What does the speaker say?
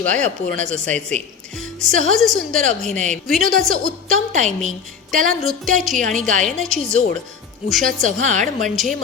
अपूर्णच असायचे. सहज सुंदर अभिनय, विनोदाचं उत्तम टायमिंग, त्याला नृत्याची आणि गायनाची जोड. उषा चव्हाण म्हणजे.